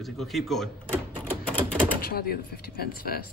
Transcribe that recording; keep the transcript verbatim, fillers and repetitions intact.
Go keep going. I'll try the other fifty pence first.